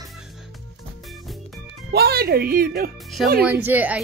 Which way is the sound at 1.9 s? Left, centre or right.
Right.